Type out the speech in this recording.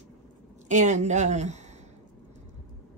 And